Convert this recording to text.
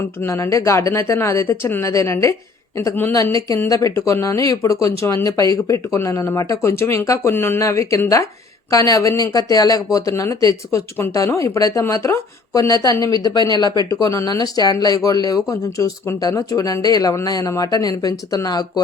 ఉంటున్నానండి. Garden అయితే నాదైతే చిన్నదేనండి. ఇంతకుముందు అన్ని కింద పెట్టుకున్నాను, ఇప్పుడు కొంచెం అన్ని పైకి పెట్టుకున్నాను అనమాట. కొంచెం ఇంకా కొన్ని ఉన్నవి కింద, కానీ అవన్నీ ఇంకా తేలేకపోతున్నాను, తెచ్చుకొచ్చుకుంటాను. ఇప్పుడైతే మాత్రం కొన్ని అయితే అన్ని మిద్దె పైన ఇలా పెట్టుకొని ఉన్నాను. స్టాండ్లు అవి కూడా లేవు, కొంచెం చూసుకుంటాను. చూడండి ఇలా ఉన్నాయన్నమాట నేను పెంచుతున్న ఆకుకూరలు.